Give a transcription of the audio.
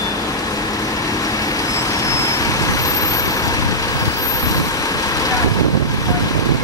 (no speech)